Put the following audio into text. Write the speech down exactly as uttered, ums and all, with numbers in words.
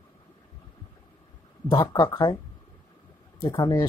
ধাক্কা খায়। এখানে।